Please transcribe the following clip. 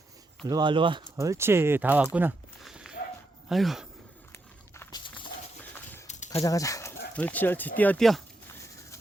일로와, 일로와. 옳지. 다 왔구나. 아이고. 가자, 가자. 옳지, 옳지. 뛰어, 뛰어.